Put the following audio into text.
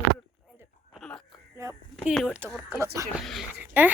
എന്റെ ഞാൻ വീഡിയോ എടുത്ത് കൊടുക്കണം.